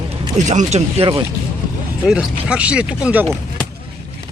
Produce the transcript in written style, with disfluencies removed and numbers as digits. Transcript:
이제 한번 좀 열어봐요. 여기도 확실히 뚜껑 자국.